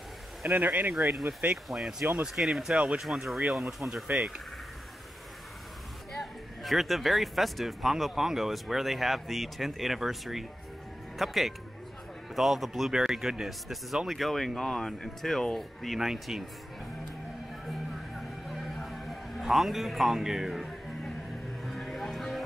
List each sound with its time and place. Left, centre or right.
0.4 s speech: right
0.9 s speech: centre
6.6 s speech: centre
16.1 s speech: centre
17.6 s music: centre
21.6 s vehicle: centre